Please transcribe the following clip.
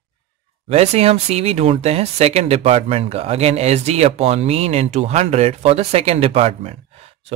वैसे ही हम CV ढूंढते हैं सेकंड डिपार्टमेंट का, again SD upon mean into 100 for the second department. So